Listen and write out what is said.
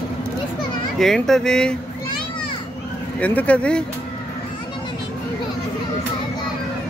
ఏంటది? ఎందుకది?